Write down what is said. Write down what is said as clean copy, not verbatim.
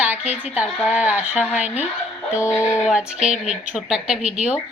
চা খেয়েছি, তারপর আর আসা হয়নি। তো আজকের ছোট্ট একটা ভিডিও।